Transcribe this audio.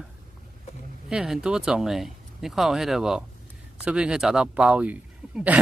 哎，很多种哎，你看有那个无？说不定可以找到鲍鱼。